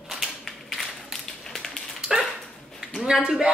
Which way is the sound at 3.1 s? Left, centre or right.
Centre.